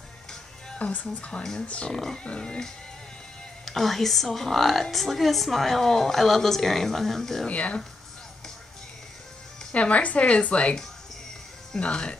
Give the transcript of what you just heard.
Oh, someone's calling us. Oh. Oh, he's so hot. Look at his smile. I love those earrings on him too. Yeah. Yeah, Mark's hair is like not.